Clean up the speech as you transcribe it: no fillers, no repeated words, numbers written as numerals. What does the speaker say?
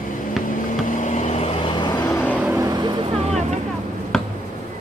This is how I work out.